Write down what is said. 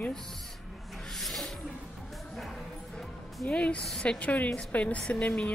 E é isso, 7 eurinhos pra ir no cineminha.